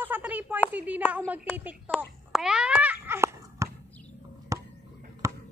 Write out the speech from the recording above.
Sa 3 points, hindi na ako magti-TikTok. Kaya nga!